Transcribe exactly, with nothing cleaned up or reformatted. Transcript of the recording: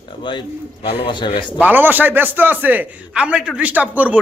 ভাই ভালোবাসায় ব্যস্ত। ভালোবাসায় ব্যস্ত আছে, আমরা একটু ডিস্টার্ব করব।